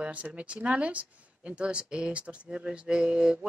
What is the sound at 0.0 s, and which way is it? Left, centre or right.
Speech, right.